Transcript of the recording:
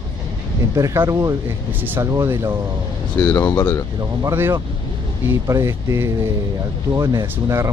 En Pearl Harbor se salvó de los bombardeos. De los bombardeos y actuó en la Segunda Guerra.